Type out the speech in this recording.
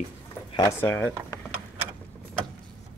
High side.